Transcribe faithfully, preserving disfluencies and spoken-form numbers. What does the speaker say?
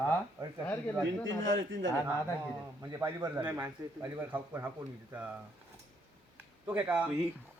हा? अडीच तास तीन तीन झाले, तीन झाले. हा, म्हणजे पालीभर झाले. पालीभर खाऊ पण हा कोण तिचा तो घे का?